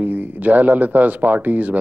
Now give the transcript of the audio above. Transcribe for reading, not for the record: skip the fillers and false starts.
Jayalalithaa's parties,